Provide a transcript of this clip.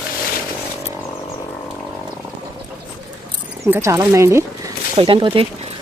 ఇంకా చాలా ఉన్నాయండి. కొయ్యటానికి పోతే.